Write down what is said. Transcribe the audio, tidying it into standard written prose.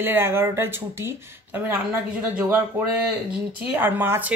ছেলের 11টায় ছুটি, তো আমি রান্না কিছুটা জোগাড় করে নিচ্ছি। আর মাছ।